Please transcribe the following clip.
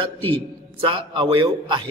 3 चा अवयव आहे.